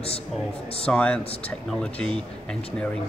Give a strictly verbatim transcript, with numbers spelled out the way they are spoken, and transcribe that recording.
Of science, technology, engineering.